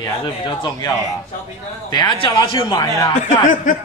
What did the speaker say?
呀，这比较重要啦。等一下叫他去买啦，干。